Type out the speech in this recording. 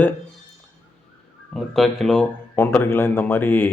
3/4 kilo, 1.5 kilo இந்த மாதிரி.